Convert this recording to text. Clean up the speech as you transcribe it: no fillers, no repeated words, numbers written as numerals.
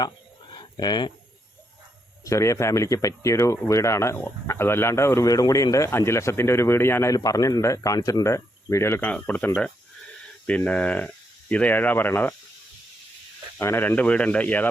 ചെറിയ ഫാമിലിക്ക് പറ്റിയൊരു വീടാണ്. അതല്ലാണ്ട് ഒരു വീടും കൂടിയുണ്ട്. 5 ലക്ഷത്തിന്റെ ഒരു വീട് ഞാനതിൽ പറഞ്ഞിട്ടുണ്ട്, കാണിച്ചിട്ടുണ്ട്, വീഡിയോയിൽ കൊടുത്തിട്ടുണ്ട്. പിന്നെ ഇത് 7 പറയണത്. അങ്ങനെ രണ്ട് വീടുണ്ട്. ഏതാ?